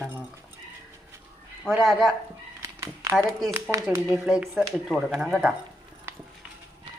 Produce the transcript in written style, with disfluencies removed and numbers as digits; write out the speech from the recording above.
നമുക്ക് അര teaspoon chilli flakes ഇട്ട് കൊടുക്കണം കേട്ടോ.